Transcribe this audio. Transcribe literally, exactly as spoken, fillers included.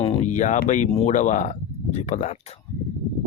యాభై మూడవ ద్విపదార్థం.